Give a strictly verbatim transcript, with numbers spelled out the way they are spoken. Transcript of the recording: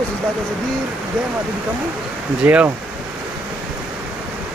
دا داسہ دیر ڈیم آتے ٹی کمو۔ جی ہو۔